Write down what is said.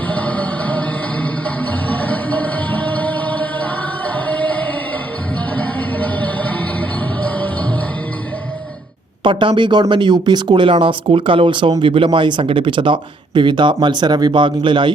Pattambi government UP സ്കൂളിലാണ് school കലോത്സവം വിപുലമായി സംഘടിപ്പിച്ചത്. വിവിധ മത്സര വിഭാഗങ്ങളിലായി.